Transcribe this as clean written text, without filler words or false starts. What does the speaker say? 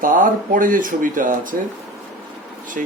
তারপরে যে ছবিটা আছে সেই।